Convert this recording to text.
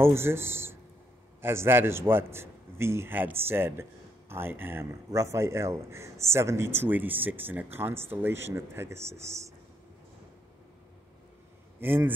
Moses, as that is what thee had said, I am. Raphael, 7286, in a constellation of Pegasus. In